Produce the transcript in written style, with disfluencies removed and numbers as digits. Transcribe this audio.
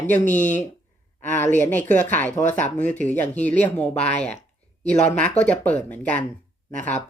ยังมี เหรียญในเครือข่ายโทรศัพท์มือถืออย่าง Helium Mobile อ่ะอีลอน มัสก์ก็จะเปิดเหมือนกันนะครับ